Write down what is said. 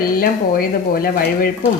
എല്ലാം പോയതുപോലെ വഴുവഴുപ്പും.